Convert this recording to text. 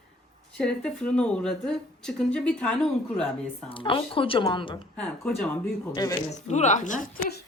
Şeref de fırına uğradı. Çıkınca bir tane un kurabiyesi almış. Ama kocamandı. Ha, kocaman büyük oluyor. Evet. Dur fırındakiler. Akif dur.